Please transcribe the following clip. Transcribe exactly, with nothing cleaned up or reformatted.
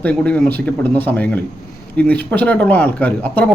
കൂടി വിമർശിക്കപ്പെടുന്ന സമയങ്ങളിൽ ഈ നിഷ്പക്ഷരായിട്ടുള്ള ആൾക്കാർ അത്ര.